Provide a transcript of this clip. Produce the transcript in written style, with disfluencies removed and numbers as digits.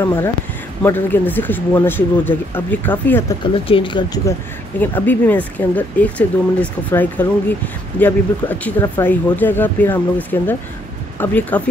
हमारा मटन के अंदर से खुशबू आना शुरू हो जाएगी। अब ये काफ़ी हद तक कलर चेंज कर चुका है, लेकिन अभी भी मैं इसके अंदर 1 से 2 मिनट इसको फ्राई करूँगी। जब ये बिल्कुल अच्छी तरह फ्राई हो जाएगा फिर हम लोग इसके अंदर, अब ये काफ़ी।